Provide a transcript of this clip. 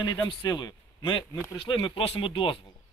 Не йдемо силою. Ми прийшли, ми просимо дозволу.